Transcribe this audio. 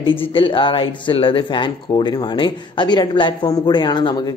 Digital rights ഉള്ളത് fan കോഡിനുമാണ്. അപ്പോൾ ഈ രണ്ട് പ്ലാറ്റ്ഫോം കൂടെയാണ് നമുക്ക്.